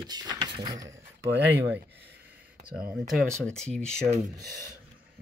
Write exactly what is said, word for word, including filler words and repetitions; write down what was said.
But anyway, so let me talk about some of the T V shows.